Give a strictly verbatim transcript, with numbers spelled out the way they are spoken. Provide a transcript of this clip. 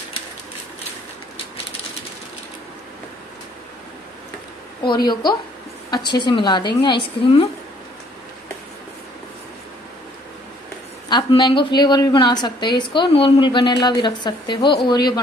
Oreo को अच्छे से मिला देंगे आइसक्रीम में। आप मैंगो फ्लेवर भी बना सकते हो इसको, नॉर्मल वनीला भी रख सकते हो, ओरियो।